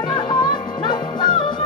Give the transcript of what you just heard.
My heart, my soul.